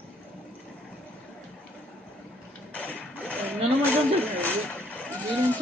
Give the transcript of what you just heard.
No nomás son.